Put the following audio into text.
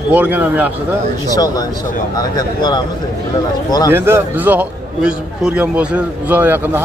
Borgan ham yaxshida. Inshaalloh, inshaalloh. Harakat qilib boramiz, endi birgalashib boramiz. Endi bizni o'zingiz ko'rgan bo'lsangiz, uzoq yaqinda.